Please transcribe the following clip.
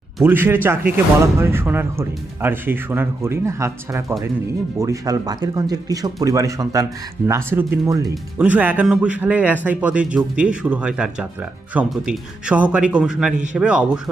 পুলিশের চাকরিকে বলা হয় সোনার হরিণ, আর সেই সোনার হরিণ হাতছাড়া করেননি বরিশাল বাকেরগঞ্জের কৃষক পরিবারের সন্তান নাসির উদ্দিন মল্লিক। 1991 সালে এসআই পদে যোগ দিয়ে শুরু হয় তার যাত্রা। সম্প্রতি সহকারী কমিশনার হিসেবে অবসর।